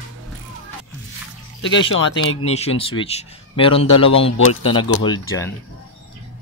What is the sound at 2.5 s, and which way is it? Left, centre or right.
Speech, centre.